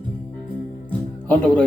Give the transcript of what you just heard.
ஆண்டவராய்.